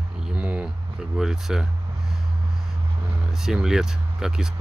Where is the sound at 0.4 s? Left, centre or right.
Centre.